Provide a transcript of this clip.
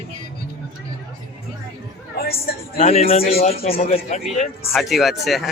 નાની નાની વાતમાં મગજ ફાટી જાય. સાચી વાત છે.